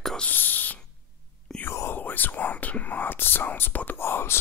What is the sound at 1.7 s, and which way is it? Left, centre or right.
Speech, left.